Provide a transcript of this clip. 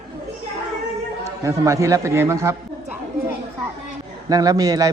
นั่งสมาธิแล้วเป็นไงบ้างครับ จะเลื่อนครับ นั่งแล้วมีอะไร